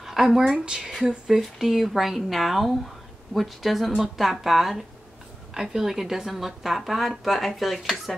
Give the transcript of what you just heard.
I'm wearing 250 right now, which doesn't look that bad. I feel like it doesn't look that bad, but I feel like 270.